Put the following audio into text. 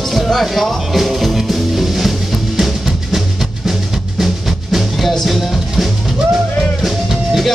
All right, Paul. You guys hear that? You guys.